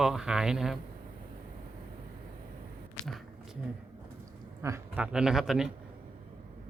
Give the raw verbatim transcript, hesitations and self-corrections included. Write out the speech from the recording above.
หายนะครับ อ่ะโอเค อ่ะตัดแล้วนะครับตอนนี้